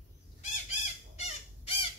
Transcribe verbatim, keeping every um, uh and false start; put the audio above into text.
(no speech)